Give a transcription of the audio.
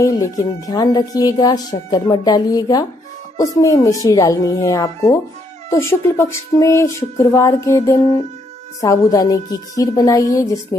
लेकिन ध्यान रखिएगा शक्कर मत डालिएगा, उसमें मिश्री डालनी है आपको। तो शुक्ल पक्ष में शुक्रवार के दिन साबूदाने की खीर बनाइए, जिसमें।